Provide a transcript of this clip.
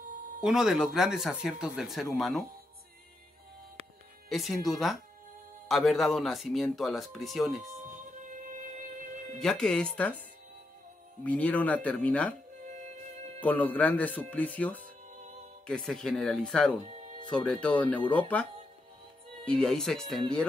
Uno de los grandes aciertos del ser humano es sin duda haber dado nacimiento a las prisiones, ya que éstas vinieron a terminar con los grandes suplicios que se generalizaron, sobre todo en Europa, y de ahí se extendieron.